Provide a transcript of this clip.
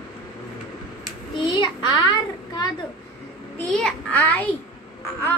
TR కాదు, TI.